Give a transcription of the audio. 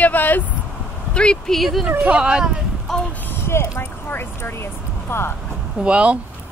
Of us. Three peas in a pod. Oh shit, my car is dirty as fuck. Well.